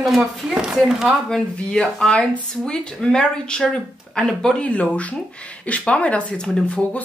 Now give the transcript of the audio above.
Nummer 14 haben wir ein Sweet Mary Cherry, eine Body Lotion. Ich spare mir das jetzt mit dem Fokus.